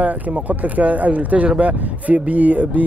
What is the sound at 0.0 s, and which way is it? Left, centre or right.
Speech, right.